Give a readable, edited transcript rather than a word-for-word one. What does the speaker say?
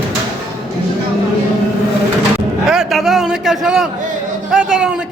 এ দাদা অনেক সরন, এ দাদা অনেক।